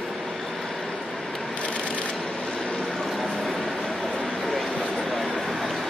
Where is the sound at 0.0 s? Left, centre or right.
Centre.